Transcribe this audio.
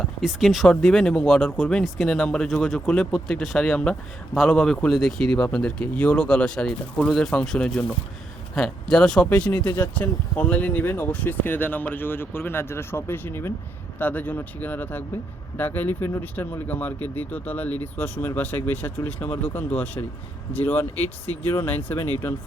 Screenshot দিবেন এবং order করবেন। স্ক্রিনের নাম্বারে যোগাযোগ করলে প্রত্যেকটা শাড়ি আমরা ভালোভাবে খুলে দেখিয়ে দিব আপনাদেরকে। ইয়েলো কালার শাড়িটা হলুদের ফাংশনের জন্য। হ্যাঁ, যারা শপে এসে নিতে যাচ্ছেন, অনলাইনে নেবেন, অবশ্যই স্ক্রিনে দেওয়া নাম্বারে যোগাযোগ করবেন। আর যারা শপে এসে নেবেন তাদের জন্য ঠিকানাটা থাকবে Dhaka elephant road, eastern Mallika market, দ্বিতীয়তলা, ladies ওয়াশরুমের পাশে 1/47 নম্বর দোকান, দোয়াশাড়ি, 018609781।